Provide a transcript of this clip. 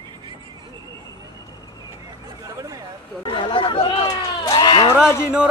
Nora ji, Nora.